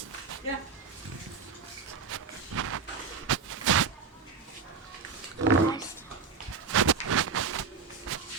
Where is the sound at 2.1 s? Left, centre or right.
Right.